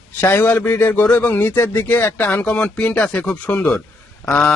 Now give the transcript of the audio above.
শাহিওয়াল ব্রিডের গরু এবং নিচের দিকে একটা আনকমন প্রিন্ট আছে, খুব সুন্দর।